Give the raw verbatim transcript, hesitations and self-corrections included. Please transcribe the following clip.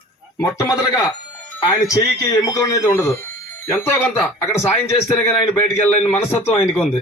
మొట్టమొదటిగా ఆయన చెయ్యికి ఎముక అనేది ఉండదు. ఎంతో కొంత అక్కడ సాయం చేస్తేనే కానీ ఆయన బయటికి వెళ్ళలేని మనస్తత్వం ఆయనకు ఉంది.